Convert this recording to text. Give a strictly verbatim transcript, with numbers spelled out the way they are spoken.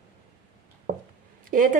ఏత.